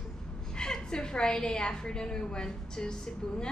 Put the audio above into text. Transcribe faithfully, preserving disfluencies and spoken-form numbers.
So Friday afternoon we went to Sibonga.